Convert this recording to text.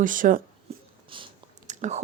Що.